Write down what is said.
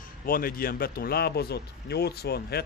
Van egy ilyen beton lábazat, 80,